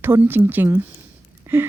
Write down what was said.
ทนจริงๆ